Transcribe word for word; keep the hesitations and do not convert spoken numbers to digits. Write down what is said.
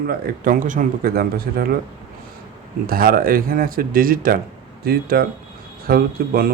আমরা একটা অঙ্ক সম্পর্কে জানবো, সেটা হলো ধারা। এখানে আছে ডিজিটাল ডিজিটাল সর্বত্র বর্ণ।